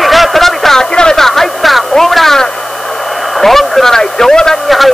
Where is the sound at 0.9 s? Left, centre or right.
Centre.